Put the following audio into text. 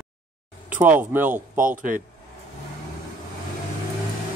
12 mil bolt head.